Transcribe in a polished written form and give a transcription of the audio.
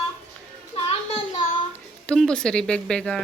ತುಂಬು ಸರಿ, ಬೇಗ ಬೇಗ.